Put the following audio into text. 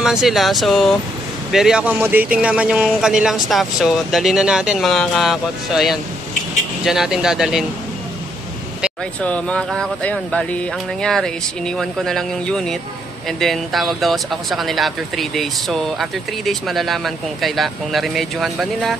Naman sila. So, very accommodating naman yung kanilang staff. So, dali na natin, mga kahakot. So, ayan. Diyan natin dadalhin. Right, so mga kahakot, ayun. Bali, ang nangyari is iniwan ko na lang yung unit and then tawag daw ako sa kanila after 3 days. So, after 3 days malalaman kung naremedyohan ba nila.